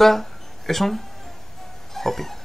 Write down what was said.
Es un Hoppip.